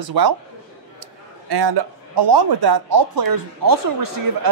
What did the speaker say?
As well. And along with that, all players also receive